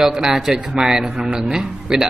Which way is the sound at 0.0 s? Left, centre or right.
Centre.